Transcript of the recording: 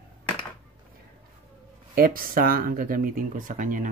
EPSA ang gagamitin ko sa kanya.